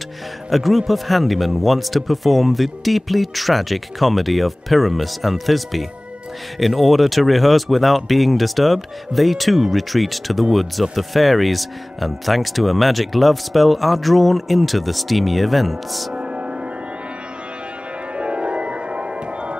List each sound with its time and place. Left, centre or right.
0.5 s speech: centre
16.2 s music: right
18.1 s music: right